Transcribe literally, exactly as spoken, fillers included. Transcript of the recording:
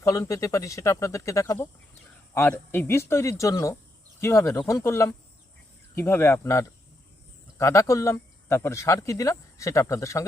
ফলন পেতে পারি সেটা আপনাদেরকে দেখাবো। আর এই বীজ তৈরির জন্য কিভাবে রোপণ করলাম, কিভাবে আপনার কাদা করলাম, তারপরে সার কি দিলাম, সেটা আপনাদের সঙ্গে।